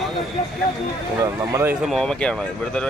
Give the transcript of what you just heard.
നമ്മുടെ സൈസ് മോമൊക്കെയാണ്. ഇവിടുത്തെ ഒരു.